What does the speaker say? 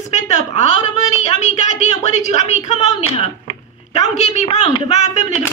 Spent up all the money? I mean, goddamn, what did you, I mean, come on now. Don't get me wrong. Divine Feminine.